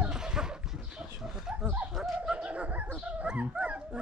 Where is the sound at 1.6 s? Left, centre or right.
Right.